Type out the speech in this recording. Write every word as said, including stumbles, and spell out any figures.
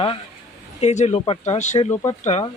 এই যে লোপারটা, সেই লোপারটা।